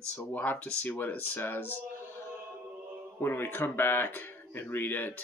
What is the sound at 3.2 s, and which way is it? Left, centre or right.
Speech, left.